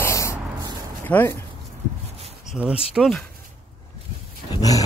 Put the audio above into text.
Okay, so that's done. And now